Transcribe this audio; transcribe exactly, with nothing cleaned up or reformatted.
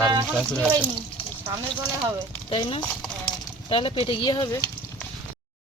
সামনে কোনে হবে। তাই না? তাহলে পেটে গিয়ে হবে।